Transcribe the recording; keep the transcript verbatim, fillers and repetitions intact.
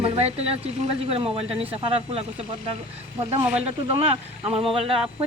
আমার বাড়িতে চিটিংবাজি করে মোবাইলটা নিছে, পাড়ার পোলা করছে, বদ্দা বদ্দা মোবাইলটা তো দাও না, আমার মোবাইলটা।